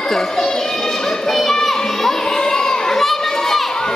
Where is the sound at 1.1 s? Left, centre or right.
Centre.